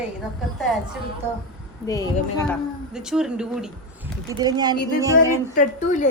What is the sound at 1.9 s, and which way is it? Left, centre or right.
Speech, centre.